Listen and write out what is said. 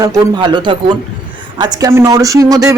থাকুন, ভালো থাকুন। আজকে আমি নরসিংহদেব।